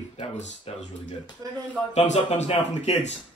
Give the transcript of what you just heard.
That was really good. Thumbs up, thumbs down from the kids.